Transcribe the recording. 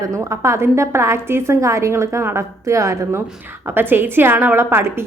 അപ്പോൾ അതിന്റെ പ്രാക്ടീസും കാര്യങ്ങളൊക്കെ നടത്തുകയായിരുന്നു. അപ്പോൾ ചേച്ചിയാണ് അവളെ പഠിപ്പിക്കുന്നത്.